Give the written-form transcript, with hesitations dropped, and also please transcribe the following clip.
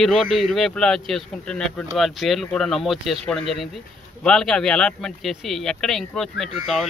ఈ రోడ్డు ఇరువైపులా చేసుకుంటున్నటువంటి వాళ్ళ పేర్లు కూడా నమోదు చేసుకోవడం జరిగింది. వాళ్ళకి అవి అలాట్మెంట్ చేసి ఎక్కడ ఎంక్రోచ్మెంట్కి తావు.